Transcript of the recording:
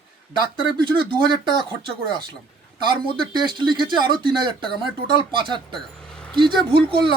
ডাক্তারের পিছনে 2000 টাকা খরচা করে আসলাম, তার মধ্যে টেস্ট লিখেছে আরও 3000 টাকা, মানে টোটাল 5000 টাকা। কী যে ভুল করলাম।